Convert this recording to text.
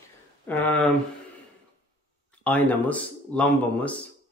Aynamız, lambamız.